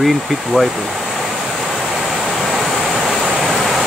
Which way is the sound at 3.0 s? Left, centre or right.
Centre.